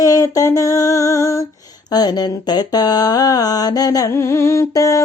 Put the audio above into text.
ಚೇತನ ಅನಂತ ತಾನನಂತ.